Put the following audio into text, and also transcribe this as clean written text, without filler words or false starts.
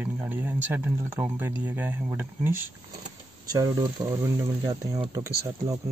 गाड़ी है। Inside handle Chrome पे दिए गए हैं वुडन फिनिश। चारों door power window मिल जाते हैं, ऑटो के साथ लॉक।